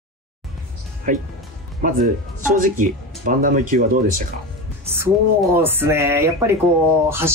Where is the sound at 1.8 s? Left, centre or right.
Right.